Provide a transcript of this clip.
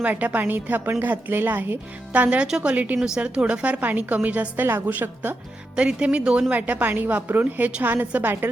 वाट्या पाणी इथे आपण घातलेलं आहे. तांदळाच्या क्वालिटीनुसार थोडंफार पाणी कमी जास्त लागू शकतं. तर इथे मी 2 वाट्या पाणी वापरून हे छान असं बॅटर.